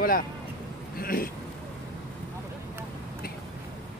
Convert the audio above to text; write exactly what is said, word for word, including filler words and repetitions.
Bola.